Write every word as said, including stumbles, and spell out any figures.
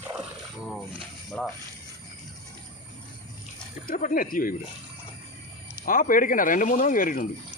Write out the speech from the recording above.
ഇത്ര പെട്ടെന്ന് എത്തിയോ ഇവിടെ? ആ, പേടിക്കണ്ട, രണ്ട് മൂന്നെണ്ണം കയറിയിട്ടുണ്ട്.